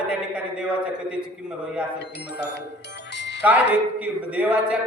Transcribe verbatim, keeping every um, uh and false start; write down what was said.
त्या ठिकाणी देवाच्या कथेची किंमत ही असेल, किंमत असेल काय दे- की देवाच्या.